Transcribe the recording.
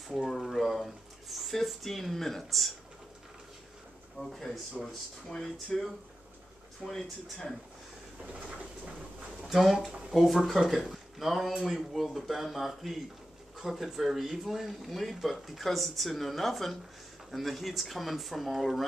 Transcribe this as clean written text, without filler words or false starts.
For 15 minutes. Okay, so it's 22, 20 to 10. Don't overcook it. Not only will the bain-marie cook it very evenly, but because it's in an oven and the heat's coming from all around.